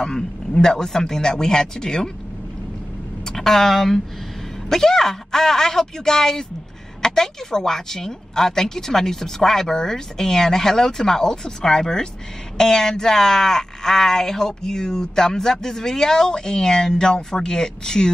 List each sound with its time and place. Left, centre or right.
0.5 s speech: left
3.3 s a woman's voice: centre